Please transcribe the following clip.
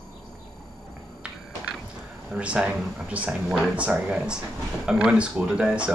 I'm just saying words, sorry guys. I'm going to school today, so.